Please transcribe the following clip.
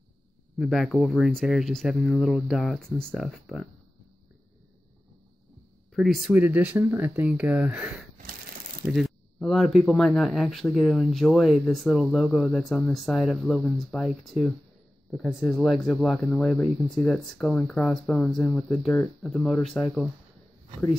The back of Wolverine's hair is just having the little dots and stuff, but pretty sweet addition. I think they did. A lot of people might not actually get to enjoy this little logo that's on the side of Logan's bike too, because his legs are blocking the way, but you can see that skull and crossbones in with the dirt of the motorcycle. Pretty.